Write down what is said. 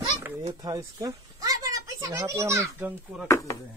ये था इसका। यहाँ पे हम इस डंक को रख देते हैं।